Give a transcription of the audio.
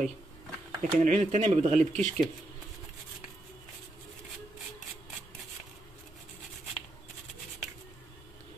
لكن العيون التانية ما بتغلبكيش كده.